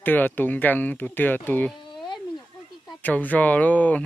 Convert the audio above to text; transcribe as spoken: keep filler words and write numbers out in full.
Từ tù găng tù từ tù trâu giò luôn.